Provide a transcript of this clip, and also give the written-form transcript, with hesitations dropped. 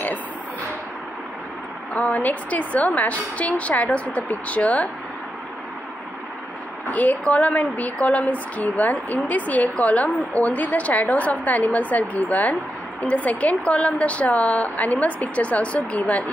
Yes. Next is matching shadows with the picture. A column and B column is given. In this A column, only the shadows of the animals are given. In the second column, the animals pictures also given.